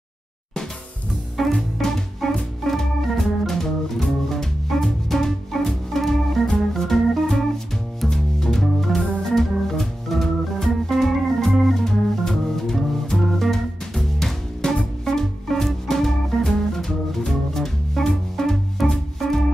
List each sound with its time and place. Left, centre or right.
1.5 s music: centre
2.6 s organ: centre
3.4 s music: centre
8.1 s music: centre
8.5 s organ: centre
11.8 s music: centre